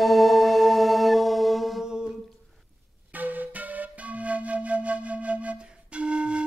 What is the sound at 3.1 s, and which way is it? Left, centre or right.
Music, right.